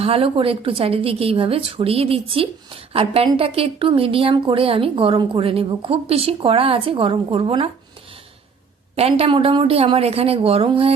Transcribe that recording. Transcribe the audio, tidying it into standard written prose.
ভালো করে একটু চারিদিকে এইভাবে ছড়িয়ে দিচ্ছি। আর প্যানটাকে একটু মিডিয়াম করে আমি গরম করে নেব, খুব বেশি কড়া আছে গরম করব না। প্যানটা মোটামুটি আমার এখানে গরম হয়ে